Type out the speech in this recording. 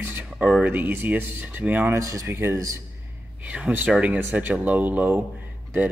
Are the easiest, to be honest, just because, you know, starting at such a low, low that.